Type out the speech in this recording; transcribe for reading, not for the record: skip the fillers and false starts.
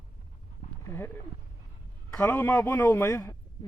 Kanalıma abone olmayı,